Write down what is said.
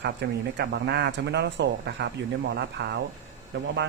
ครับจะมีเมกะบางนาเทอร์มินอลอโศกนะครับยูเนียนมอลล์ลาดพร้าวเดอะมอลล์บาง